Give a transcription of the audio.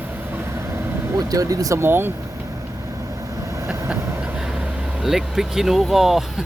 โอ้เจอดินสมอง เล็กพริกขี้หนูก็